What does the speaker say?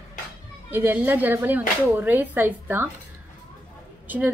இது எல்லா ஜலபலையும் வந்துட்டு ஒரே சைஸ் தான். சின்ன.